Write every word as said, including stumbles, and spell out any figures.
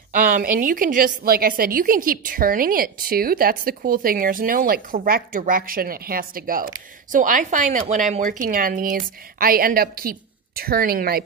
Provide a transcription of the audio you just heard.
Um, and you can just, like I said, you can keep turning it too. That's the cool thing. There's no like correct direction it has to go. So I find that when I'm working on these, I end up keep turning my